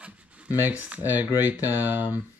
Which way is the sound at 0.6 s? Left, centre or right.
Right.